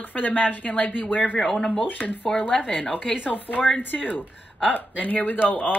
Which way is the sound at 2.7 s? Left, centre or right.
Left.